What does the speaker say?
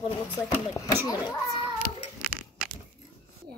What it looks like in like 2 minutes.